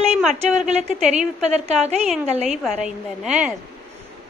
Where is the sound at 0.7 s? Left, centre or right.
Right.